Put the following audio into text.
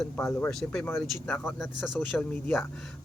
Followers. Siyempre, mga legit na account natin sa social media.